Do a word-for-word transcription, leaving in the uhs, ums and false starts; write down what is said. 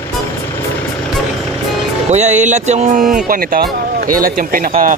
Kuya, ilat yung kwan ito? Ilat yung pinaka